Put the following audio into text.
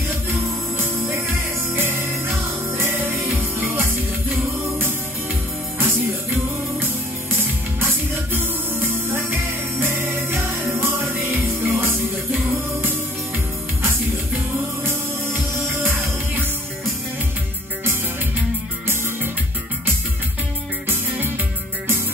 Tú te crees que no te he visto, has sido tú, has sido tú, has sido tú la que me dio el mordisco, has sido tú, has sido tú.